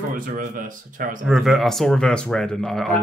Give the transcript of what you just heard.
Thought it was a reverse Charizard. I saw reverse red and I